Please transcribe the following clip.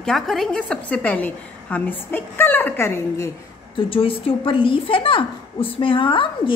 क्या करेंगे? सबसे पहले हम इसमें कलर करेंगे। तो जो इसके ऊपर लीफ है ना, उसमें हम ये।